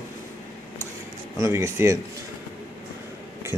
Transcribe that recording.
I don't know if you can see it.